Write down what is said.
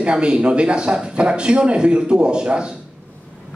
Camino de las abstracciones virtuosas.